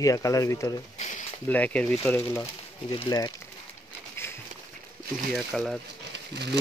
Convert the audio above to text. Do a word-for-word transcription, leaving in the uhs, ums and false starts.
ঘিয়া colour ভিতরে, ব্ল্যাকের ভিতরে এগুলো, যে ব্ল্যাক, ঘিয়া কালার, ব্লু।